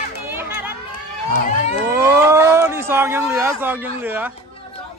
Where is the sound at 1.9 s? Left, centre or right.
Centre.